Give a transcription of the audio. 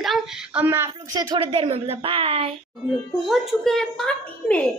हूँ। अब मैं आप लोग से थोड़ी देर में मिलता, बाय। हम लोग पहुंच चुके हैं पार्टी में।